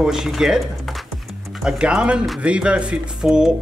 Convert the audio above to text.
Course, you get a Garmin Vivofit 4